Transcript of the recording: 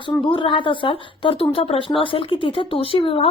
दूर राहत असाल तर तुमचा प्रश्न असेल की तिथे तुळशी विवाह.